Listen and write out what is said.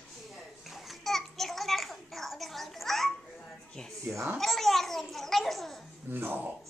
Yes. Yeah? No.